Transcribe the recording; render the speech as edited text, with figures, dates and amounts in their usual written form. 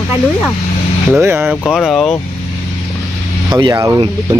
Tay lưới không? Lưới à, không có đâu. Thôi bây giờ mình.